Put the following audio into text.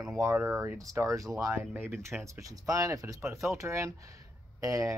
Water or the stars align, maybe the transmission's fine if I just put a filter in. And